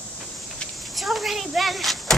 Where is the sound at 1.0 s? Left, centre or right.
Centre.